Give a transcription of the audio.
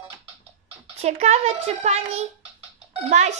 Ciekawe, czy pani Basia.